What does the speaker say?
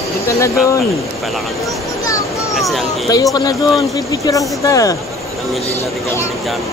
Punta na doon. Pala kami. Kasi ang init. Tayo ka na doon. Pipicturean kita. Namili na rin kami ng gamit.